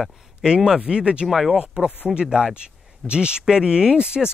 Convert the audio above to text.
em uma vida de maior profundidade, de experiências.